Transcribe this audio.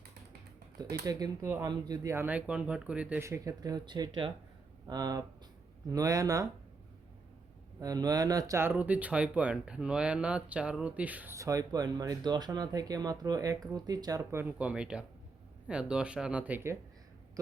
তো এটা কিন্তু আমি যদি আনায় কনভার্ট করি, তো সেক্ষেত্রে হচ্ছে এটা 9 আনা, 9 আনা 4 রতি 6 পয়েন্ট, 9 আনা 4 রতি 6 পয়েন্ট, মানে 10 আনা থেকে মাত্র 1 রতি 4 পয়েন্ট কম এটা। হ্যাঁ, 10 আনা থেকে। তো।